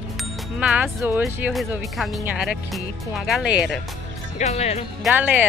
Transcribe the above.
Mas hoje eu resolvi caminhar aqui com a galera. Galera.